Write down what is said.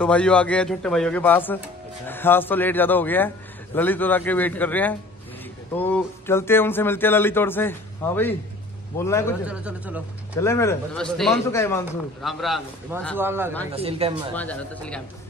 तो भाइयों आ गए हैं छोटे भाइयों के पास। आज तो लेट ज़्यादा हो गया है, ललित और आके वेट कर रहे हैं, तो चलते हैं उनसे मिलते हैं ललित और से। हाँ भाई बोलना है कुछ? चलो चलो चलो चले मेरे। नमस्ते। हिमांशु का है? हिमांशु राम राम। हिमांशु आने लग रहा है। तहसील कैंप में। वहाँ जा रहा तहसील कैंप।